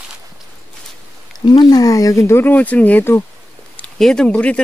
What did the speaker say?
어머나, 여기 노루오줌 얘도 물이.